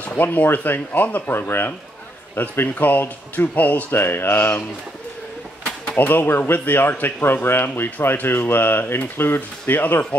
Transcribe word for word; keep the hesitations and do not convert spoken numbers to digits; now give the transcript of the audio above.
One more thing on the program that's been called Two Poles Day. Um, although we're with the Arctic program, we try to uh, include the other poles.